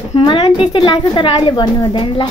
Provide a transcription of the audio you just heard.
मलाई पनि त्यस्तै लाग्छ, तर अहिले भन्नु हुँदैन।